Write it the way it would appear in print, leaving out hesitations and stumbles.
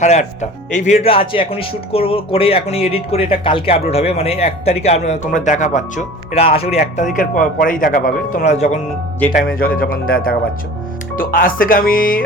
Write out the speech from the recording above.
8:30। এই ভিডিওটা আছে এখনই শ্যুট করবো, করে এখনই এডিট করে এটা কালকে আপলোড হবে, মানে 1 তারিখে তোমরা দেখা পাচ্ছ। এটা আশা করি 1 তারিখের পরেই দেখা পাবে তোমরা, যখন যে টাইমে যখন দেখা পাচ্ছ। তো আজ থেকে আমি